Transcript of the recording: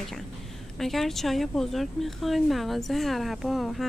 اگر چای بزرگ می‌خواین مغازه عربا.